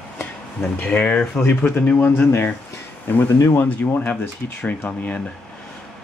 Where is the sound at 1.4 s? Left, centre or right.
Left.